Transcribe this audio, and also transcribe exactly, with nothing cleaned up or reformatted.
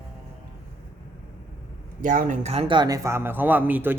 ยาวหนึ่งครั้งก็ในฝาหมายความว่ามีตัว